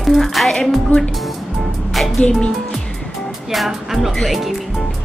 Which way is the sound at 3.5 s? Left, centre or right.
Centre.